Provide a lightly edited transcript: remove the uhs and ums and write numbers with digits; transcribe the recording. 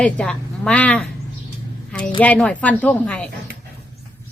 จะมาให้ยายหน่อยฟันธงให้